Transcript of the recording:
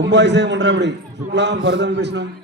கும்பாபிஷேகம் பண்றபடி சுக்லாம் பரதம் விஷ்ணு.